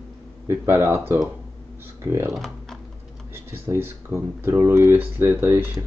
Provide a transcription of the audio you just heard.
Vypadá to skvěle. Ještě tady zkontroluju, jestli je tady všechno.